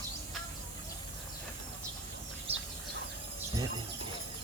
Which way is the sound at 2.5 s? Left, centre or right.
Right.